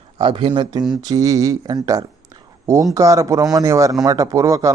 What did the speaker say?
అభినతుంచి అంటారు. ఓంకారపురం అనేవారు అన్నమాట పూర్వకాలం.